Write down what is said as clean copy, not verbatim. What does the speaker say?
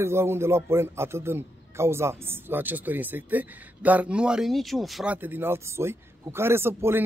Doar unde lua polen atât din cauza acestor insecte, dar nu are niciun frate din alt soi cu care să polenizeze.